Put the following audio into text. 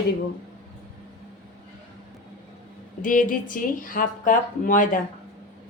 দিব। দিয়ে দিচ্ছি হাফ কাপ ময়দা।